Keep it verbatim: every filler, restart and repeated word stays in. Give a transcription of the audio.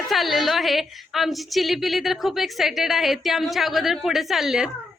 चाललेलो आहे. आमची चिली पिली तर खूप एक्सायटेड आहे, ती आमच्या अगोदर पुढे चाललेत.